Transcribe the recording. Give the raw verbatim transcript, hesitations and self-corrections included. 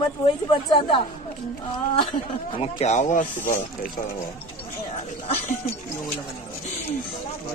वही बच्चा था। क्या हुआ सुबह, कैसा हुआ?